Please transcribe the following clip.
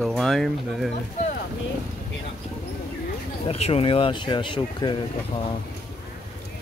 צהריים, ואיכשהו נראה שהשוק ככה.